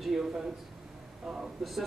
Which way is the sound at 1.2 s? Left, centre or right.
Centre.